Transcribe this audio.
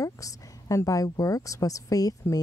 Works, and by works was faith made.